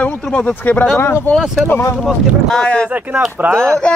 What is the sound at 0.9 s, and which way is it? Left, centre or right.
Speech, left.